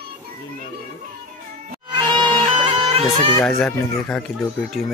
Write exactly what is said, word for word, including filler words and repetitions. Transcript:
जैसे कि गाइस आपने देखा कि दो पेटी में।